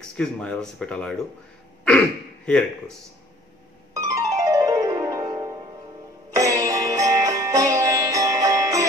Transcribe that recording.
Excuse my errors if at all I do. Here it goes.